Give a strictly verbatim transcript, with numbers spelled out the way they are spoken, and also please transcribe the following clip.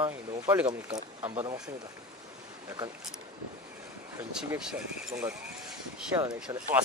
너무 빨리 가니까 안 받아먹습니다. 약간 변칙 액션, 뭔가 희한한 액션에. 와.